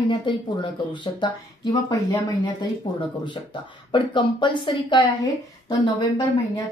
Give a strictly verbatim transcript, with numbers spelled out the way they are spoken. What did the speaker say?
महिन्यातही पूर्ण करू शकता किंवा पहिल्या महिन्यातही पूर्ण करू शकता. पण कंपल्सरी काय आहे, तर नोव्हेंबर महिन्यात.